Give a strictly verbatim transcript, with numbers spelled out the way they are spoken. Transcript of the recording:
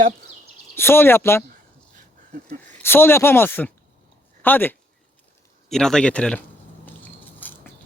Yap. Sol yap lan. Sol yapamazsın. Hadi. İnada getirelim.